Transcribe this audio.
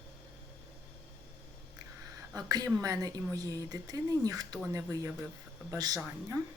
Крім мене і моєї дитини, ніхто не виявив бажання.